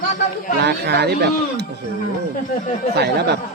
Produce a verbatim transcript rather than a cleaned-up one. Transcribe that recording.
ราคานี่แบบโอ้โห ใส่แล้วแบบ